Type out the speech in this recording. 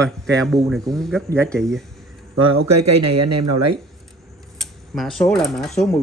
Rồi, cây abu này cũng rất giá trị. Rồi ok, cây này anh em nào lấy, mã số là mã số 10.